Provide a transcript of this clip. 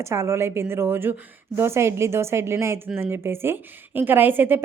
చాలా రోజులు అయిపోయింది, రోజు దోశ ఇడ్లీ దోశ ఇడ్లీనే అవుతుందని చెప్పేసి ఇంకా రైస్ అయితే.